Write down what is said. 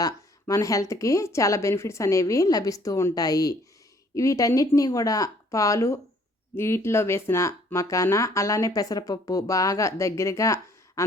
మన హెల్త్కి చాలా బెనిఫిట్స్ అనేవి లభిస్తూ ఉంటాయి. వీటన్నిటినీ కూడా పాలు, వీటిలో వేసిన మకానా అలానే పెసరపప్పు బాగా దగ్గరగా.